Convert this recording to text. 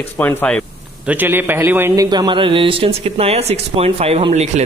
6.5। तो चलिए पहली वाइंडिंग पे हमारा रेजिस्टेंस कितना आया, 6.5 हम लिख लेते।